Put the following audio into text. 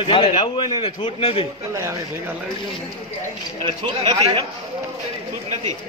જવું હોય ને એને છૂટ નથી. એટલે છૂટ નથી એમ, છૂટ નથી.